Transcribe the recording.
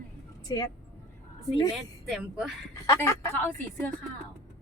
เช็ด สีแม่แจ่มกว่า แต่เขาเอาสีเสื้อขาว